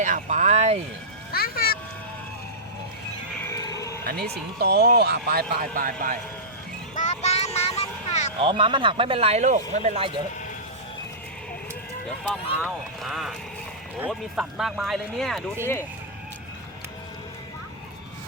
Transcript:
อ่ะไป มาหัก อันนี้สิงโตอ่ะไปไปไปไป ป้าป้ามามันหัก อ๋อหมามันหักไม่เป็นไรลูกไม่เป็นไรเดี๋ยวซ่อมเอาโอ้มีสัตว์มากมายเลยเนี่ยดูสิ